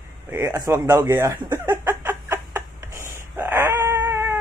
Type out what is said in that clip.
Eh, aswang daw gayan.